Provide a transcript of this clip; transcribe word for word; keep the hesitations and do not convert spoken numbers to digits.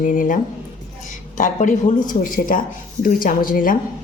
নিয়ে নিলাম। তারপরে হলুদ সর্ষেটা দুই চামচ নিলাম।